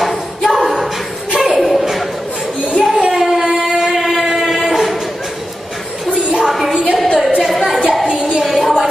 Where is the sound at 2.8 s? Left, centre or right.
Centre.